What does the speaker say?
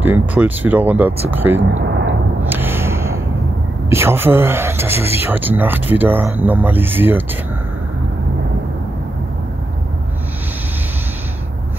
Den Puls wieder runterzukriegen. Ich hoffe, dass er sich heute Nacht wieder normalisiert.